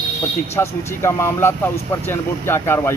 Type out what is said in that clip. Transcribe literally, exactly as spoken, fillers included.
प्रतीक्षा सूची का मामला था, उस पर चयन बोर्ड क्या कार्रवाई।